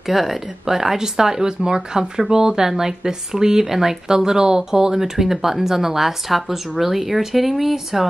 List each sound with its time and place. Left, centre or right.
0.1 s speech: centre